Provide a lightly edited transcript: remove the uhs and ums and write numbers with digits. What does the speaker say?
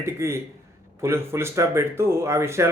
Full stop పెడుతూ ఆ విషయాలు.